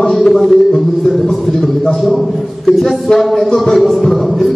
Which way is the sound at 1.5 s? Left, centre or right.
Centre.